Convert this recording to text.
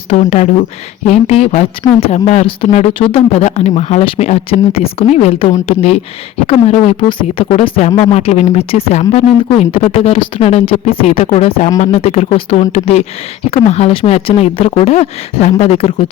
ఉంటాడు. ఏంటి వాచ్మెన్ శాంబా అరుస్తున్నాడు, చూద్దాం పద అని మహాలక్ష్మి అర్చనని తీసుకుని వెళ్తూ ఉంటుంది. ఇక మరోవైపు సీత కూడా శాంబా మాటలు వినిపించి శాంబాని ఎందుకు ఇంత పెద్దగా అరుస్తున్నాడని చెప్పి సీత కూడా శాంబన్న దగ్గరకు వస్తూ ఉంటుంది. ఇక మహాలక్ష్మి అర్చన ఇద్దరు కూడా శాంబా దగ్గరకు వచ్చి.